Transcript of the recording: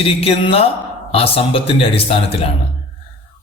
ആ സമ്പത്തിന്റെ അടിസ്ഥാനത്തിലാണ്.